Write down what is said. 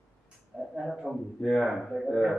Anatomy. Yeah.